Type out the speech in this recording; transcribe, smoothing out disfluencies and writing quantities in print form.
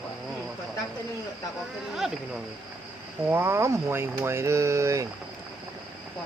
ข้อยตักเทื่อนึง ตักออกเทื่อนึง เด้อพี่น้อง หอมห่วยๆ เลย